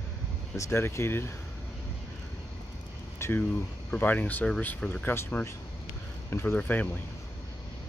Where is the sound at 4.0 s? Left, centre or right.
Left.